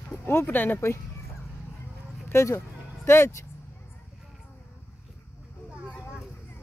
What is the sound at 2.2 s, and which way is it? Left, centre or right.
Speech, left.